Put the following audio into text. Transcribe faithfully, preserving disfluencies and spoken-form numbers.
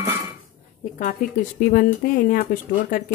ये काफ़ी क्रिस्पी बनते हैं, इन्हें आप स्टोर करके।